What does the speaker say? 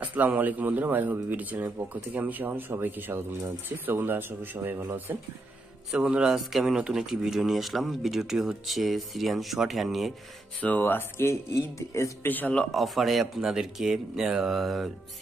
আসসালামু আলাইকুম বন্ধুরা, মাই হবি বিডি চ্যানেলের পক্ষ থেকে আমি শাহন সবাইকে স্বাগতম জানাচ্ছি। সো বন্ধুরা, আশা করি সবাই ভালো আছেন। সো বন্ধুরা, আজকে আমি নতুন একটি ভিডিও নিয়ে আসলাম। ভিডিওটি হচ্ছে Syrian short hair নিয়ে। সো আজকে ঈদ স্পেশাল অফারে আপনাদেরকে